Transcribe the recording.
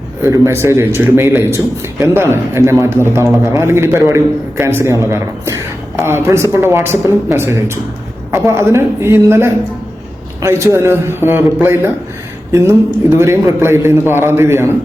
ഒരു മെസ്സേജ് അയച്ചു, ഒരു മെയിൽ അയച്ചു, എന്താണ് എന്നെ മാറ്റി നിർത്താനുള്ള കാരണം, അല്ലെങ്കിൽ ഈ പരിപാടി ക്യാൻസൽ ചെയ്യാനുള്ള കാരണം. പ്രിൻസിപ്പളുടെ വാട്സപ്പിലും മെസ്സേജ് അയച്ചു. അപ്പോൾ അതിന് ഇന്നലെ അയച്ചു, അതിന് റിപ്ലൈ ഇല്ല. ഇന്നും ഇതുവരെയും റിപ്ലൈ ഇല്ല. ഇന്നിപ്പോൾ 6-ാം തീയതിയാണ്.